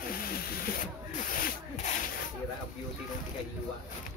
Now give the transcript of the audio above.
Sira ang beauty ng tigahiwa.